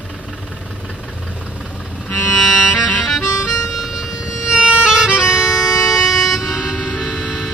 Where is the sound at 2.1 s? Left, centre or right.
Left.